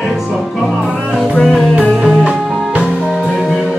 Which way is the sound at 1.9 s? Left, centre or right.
Centre.